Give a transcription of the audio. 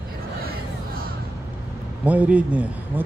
Мої рідні, ми.